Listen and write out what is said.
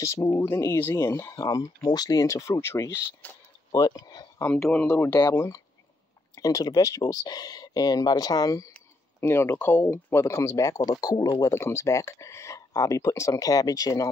Smooth and easy, and I'm mostly into fruit trees, but I'm doing a little dabbling into the vegetables. And by the time, the cold weather comes back, or the cooler weather comes back, I'll be putting some cabbage and